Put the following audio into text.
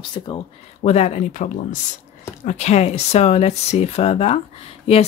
Obstacle without any problems. Okay, so let's see further. Yes.